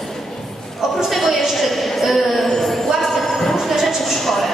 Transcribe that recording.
Oprócz tego jeszcze łatwe różne rzeczy w szkole.